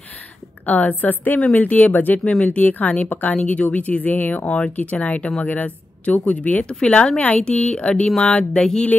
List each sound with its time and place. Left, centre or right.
0.7 s speech: left
4.5 s speech: left
4.7 s speech: left